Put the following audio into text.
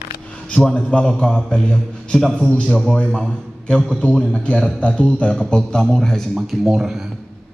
Suonet valokaapelia, sydän fuusiovoimalla, keuhko tuunina kierrättää tulta, joka polttaa murheisimmankin murheen.